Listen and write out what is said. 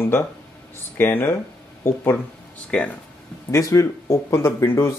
The scanner, open scanner. This will open the Windows.